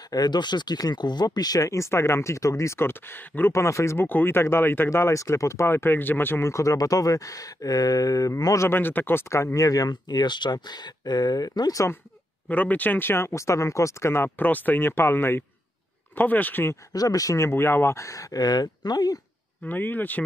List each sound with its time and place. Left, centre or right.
0.1 s speech: left
3.5 s speech: left
8.5 s speech: left
9.3 s speech: left
12.4 s speech: left
16.2 s speech: left
16.9 s speech: left
17.5 s speech: left
19.7 s speech: left